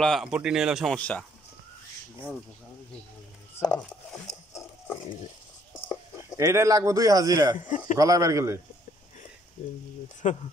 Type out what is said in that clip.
পটি নিয়ে হলো সমস্যা। এইটাই লাগবে 2 হাজিরা গলা বের গেলে।